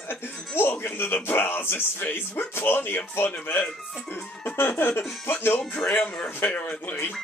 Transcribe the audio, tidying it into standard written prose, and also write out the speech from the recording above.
Welcome to the Bowser Space with plenty of fun events. But no grammar, apparently.